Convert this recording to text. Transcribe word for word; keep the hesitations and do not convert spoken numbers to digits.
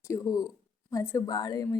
की हो, माझं बाळ आहे.